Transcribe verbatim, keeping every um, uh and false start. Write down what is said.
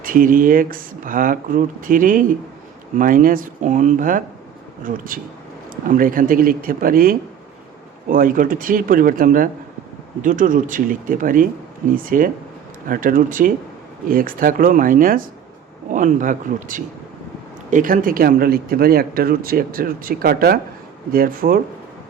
Three x ভাগ root three minus one ভাগ root three. আমরা এখান থেকে লিখতে পারি Y equal to থ্রির পরিবর্তে আমরা দুটো রুট থ্রি লিখতে পারি, নিচে আরেকটা root three, x থাকলো মাইনাস ওয়ান ভাগ রুট থ্রি। এখান থেকে আমরা লিখতে পারি একটা রুট থ্রি একটা রুট থ্রি কাটা, দেয়ারফোর।